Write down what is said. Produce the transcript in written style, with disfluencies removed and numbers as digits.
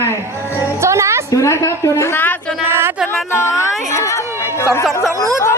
โจนัส โจนัสครับโจนัส โจนัสโจนัสโจนัสน้อยสองสองสองนู้น